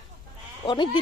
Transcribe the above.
অনেক।